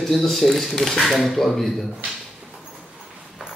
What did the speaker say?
Certeza se é isso que você quer na tua vida.